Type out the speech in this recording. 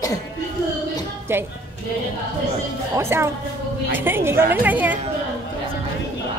Chị. Ủa sao? Gì con đứng đây nha.